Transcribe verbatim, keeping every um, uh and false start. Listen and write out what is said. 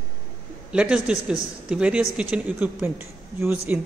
Let us discuss the various kitchen equipment used in.